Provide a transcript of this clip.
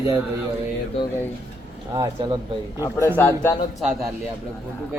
જાય ભાઈ, હવે એ તો કઈ. હા, ચલો ભાઈ. આપણે સાચાનો જ સાથ આલીએ, આપણે ખોટું.